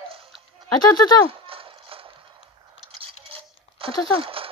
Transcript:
Attends, attends, attends. Attends, attends.